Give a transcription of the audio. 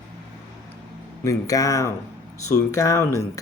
19 09 1